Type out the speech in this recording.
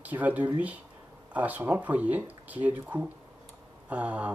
Qui va de lui à son employé, qui est du coup un